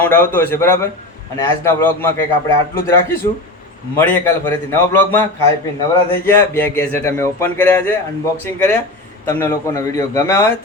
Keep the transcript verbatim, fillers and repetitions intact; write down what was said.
આવતો હશે, બરાબર? અને આજના બ્લોગમાં કંઈક આપણે આટલું જ રાખીશું. મળીએ કાલ ફરીથી નવા બ્લોગમાં. ખાઈ પી નવરા થઈ ગયા. બે ગેજેટ અમે ઓપન કર્યા છે, અનબોક્સિંગ કર્યા. તમને લોકોનો વિડીયો ગમ્યા હોય.